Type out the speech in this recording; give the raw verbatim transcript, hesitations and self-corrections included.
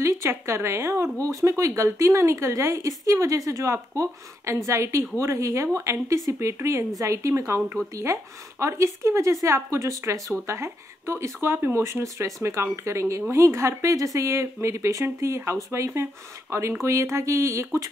Check कर रहे हैं और वो उसमें कोई गलती ना निकल जाए, इसकी वजह से जो आपको एंजाइटी हो रही है वो एंटिसिपेटरी एंजाइटी में काउंट होती है और इसकी वजह से आपको जो स्ट्रेस होता है तो इसको आप इमोशनल स्ट्रेस में काउंट करेंगे। वहीं घर पे जैसे ये मेरी पेशेंट थी, हाउसवाइफ हैं और इनको ये था कि ये कुछ।